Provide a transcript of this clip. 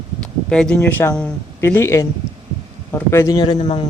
Pwede nyo siyang piliin or pwede nyo rin namang